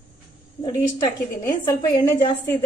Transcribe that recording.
ನೋಡಿ, ಇಷ್ಟು ಹಾಕಿದ್ದೀನಿ. ಸ್ವಲ್ಪ ಎಣ್ಣೆ ಜಾಸ್ತಿ.